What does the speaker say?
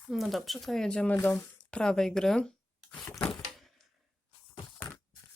No dobrze, to jedziemy do prawej gry.